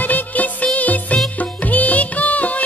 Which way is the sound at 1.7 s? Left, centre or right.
Left.